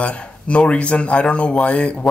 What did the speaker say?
No reason. I don't know why.